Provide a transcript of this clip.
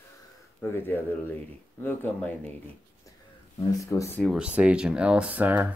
Look at that little lady. Look at my lady. Let's go see where Sage and Else are.